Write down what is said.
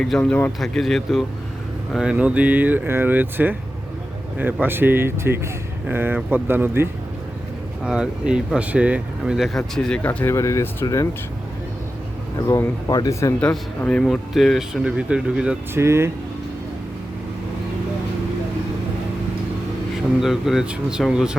জমজমাট থাকে, যেহেতু নদী রয়েছে পাশেই, ঠিক পদ্মা নদী। আর এই পাশে আমি দেখাচ্ছি যে কাঠের বাড়ি রেস্টুরেন্ট এবং পার্টি সেন্টার। আমি এই মুহূর্তে রেস্টুরেন্টের ভিতরে ঢুকে যাচ্ছি। সুন্দর করে ছমছম গোছানো।